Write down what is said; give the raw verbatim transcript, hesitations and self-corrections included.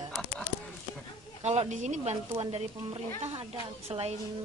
Kalau di sini bantuan dari pemerintah ada selain?